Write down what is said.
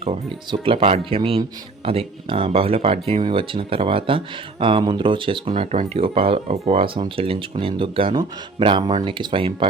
శుక్ల పాడ్యమి అదే బహుళ పాడ్యమి వచ్చిన తర్వాత ముందు రోజు చేసుకున్నటువంటి ఉపవాసం చెల్లించుకునేందుకు గాను బ్రాహ్మణునికి స్వయం.